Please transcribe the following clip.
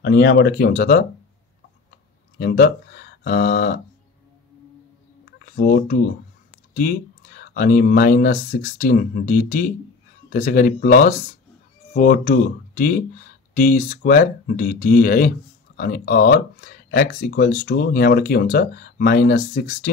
अनि यहाँबाट के हुन्छ त हेर्नु त, 4 2 t अनि -16 dt, त्यसै गरी plus 4 2 t t square dt है। अनि or x equals to यहाँबाट के हुन्छ -16।